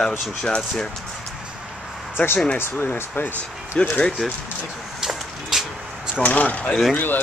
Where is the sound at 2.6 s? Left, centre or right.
Left.